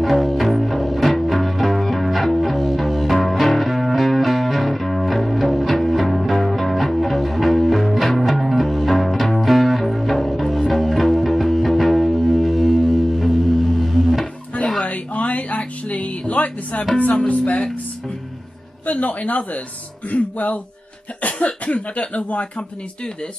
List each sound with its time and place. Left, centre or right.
0.0 s music: centre
14.8 s music: left
18.9 s a sound: left
20.1 s speech: left